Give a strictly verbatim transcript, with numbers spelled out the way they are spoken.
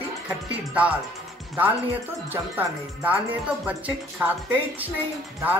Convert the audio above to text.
खट्टी दाल। दाल नहीं है तो जमता नहीं, दाल नहीं है तो बच्चे खाते ही नहीं। दाल।